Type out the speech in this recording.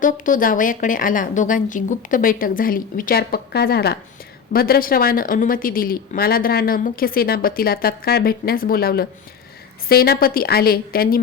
तो जावयाकडे आला. दोघांची गुप्त बैठक झाली. विचार पक्का झाला. भद्रश्रवानं अनुमती दिली. मालाधरानं मुख्य सेनापतीला तात्काळ भेटण्यास बोलावलं. सेनापती आले. त्यांनी.